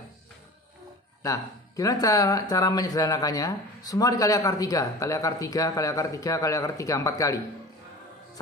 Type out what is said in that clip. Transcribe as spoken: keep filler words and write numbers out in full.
Nah, gimana cara, cara menyederhanakannya? Semua dikali akar tiga, kali akar tiga, kali akar tiga, kali akar tiga, empat kali.